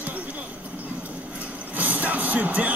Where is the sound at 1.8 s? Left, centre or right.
Right.